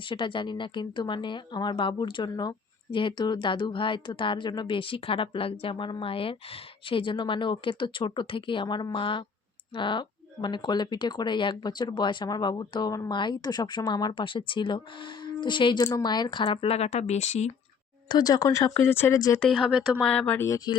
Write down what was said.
সেটা জানি না, কিন্তু মানে আমার বাবুর জন্য, যেহেতু দাদু ভাই, তো তার জন্য বেশি খারাপ লাগছে আমার মায়ের। সেই জন্য মানে ওকে তো ছোট থেকেই আমার মা মানে কোলে পিঠে করে 1 বছর বয়স আমার বাবুর, তো আমার মাই তো সবসময় আমার পাশে ছিল, তো সেই জন্য মায়ের খারাপ লাগাটা বেশি। তো যখন সব কিছু ছেড়ে যেতেই হবে, তো মায়া বাড়িয়ে কী।